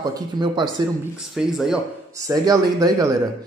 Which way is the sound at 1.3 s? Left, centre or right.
Centre.